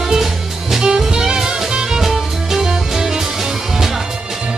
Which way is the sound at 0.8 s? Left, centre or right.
Right.